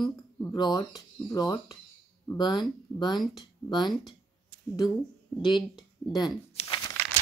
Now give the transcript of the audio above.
Brought, brought, burn, burnt, burnt, do, did, done.